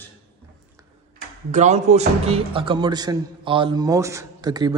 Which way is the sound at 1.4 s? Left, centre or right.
Centre.